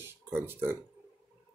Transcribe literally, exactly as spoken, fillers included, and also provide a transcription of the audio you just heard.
Constant.